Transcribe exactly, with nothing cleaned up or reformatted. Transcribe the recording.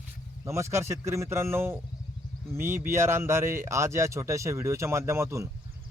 नमस्कार शेतकरी मित्रांनो, मी बी आर अंधारे. आज या छोट्याशा व्हिडिओच्या माध्यमातून.